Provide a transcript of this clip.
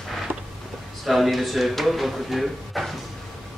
Stand in the circle, both of you.